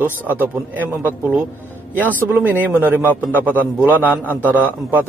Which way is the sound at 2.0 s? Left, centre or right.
Left.